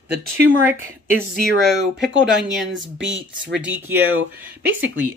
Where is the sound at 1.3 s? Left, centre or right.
Right.